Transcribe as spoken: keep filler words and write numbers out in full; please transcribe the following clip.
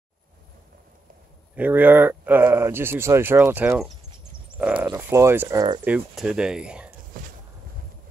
Here we are, uh, just outside of Charlottetown. Uh, the flies are out today.